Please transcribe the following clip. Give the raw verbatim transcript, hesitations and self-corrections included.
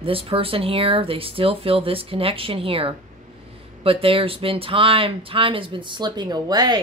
This person here, they still feel this connection here. But there's been time, time has been slipping away.